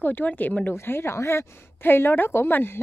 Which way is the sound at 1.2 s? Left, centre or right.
Left.